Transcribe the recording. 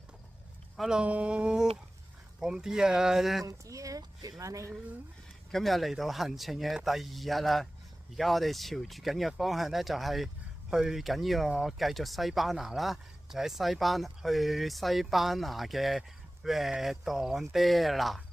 Hello，Bom dia。 Bom dia, good morning。今日嚟到行程嘅第二日啦，而家我哋朝住緊嘅方向呢，就係去緊呢個繼續西班牙啦，就喺去西班牙嘅 Redondela。